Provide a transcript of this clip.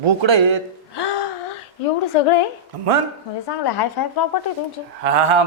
बोकडं आहेत. एवढं सगळं आहे? मग. म्हणजे चांगलं हाय फाय प्रॉपर्टी तुमची. हा.